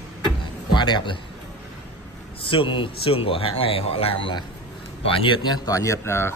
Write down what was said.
Quá đẹp rồi. Xương của hãng này họ làm là tỏa nhiệt nhé, tỏa nhiệt.